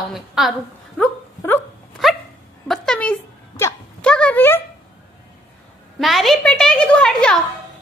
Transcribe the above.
आ रुक रुक रुक, हट बदतमीज, क्या क्या कर रही है? मैरी पिटेगी तू, हट जा।